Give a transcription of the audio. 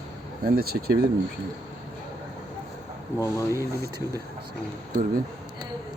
Ben de çekebilir miyim şimdi? Vallahi yedi bitirdi. Dur bir.